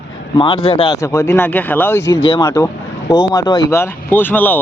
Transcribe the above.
মাঠ যেটা আছে, কয়দিন আগে খেলা অইছিল যে মাঠো, অউ মাঠো ইবার পৌষ মেলা।